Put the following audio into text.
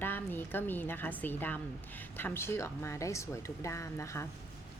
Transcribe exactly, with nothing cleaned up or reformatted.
ด้ามนี้ก็มีนะคะสีดำทำชื่อออกมาได้สวยทุกด้ามนะคะ